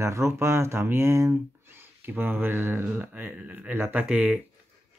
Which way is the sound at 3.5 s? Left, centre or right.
Right.